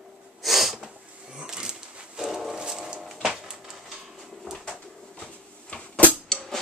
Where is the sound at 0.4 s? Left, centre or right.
Centre.